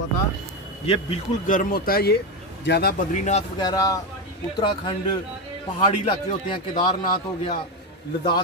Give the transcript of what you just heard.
था। ये बिल्कुल गर्म होता है। ये ज़्यादा बद्रीनाथ वगैरह, उत्तराखंड, पहाड़ी इलाके होते हैं, केदारनाथ हो गया, लद्दाख।